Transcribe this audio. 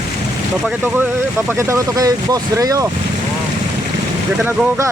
Papakita ko ito kay Boss Rio. Diyan ka naghuhugas.